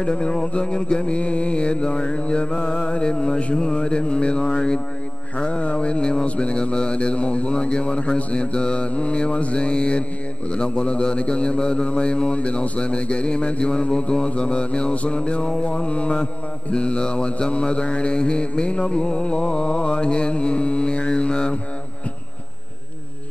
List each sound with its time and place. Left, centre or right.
0.0 s mantra: left
6.2 s mantra: left
6.5 s mantra: left
16.7 s mantra: left